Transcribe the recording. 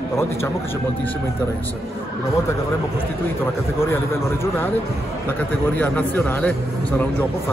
Però diciamo che c'è moltissimo interesse. Una volta che avremo costituito la categoria a livello regionale, la categoria nazionale sarà un gioco.